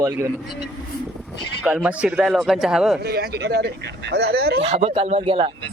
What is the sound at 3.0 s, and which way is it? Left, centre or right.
Speech, right.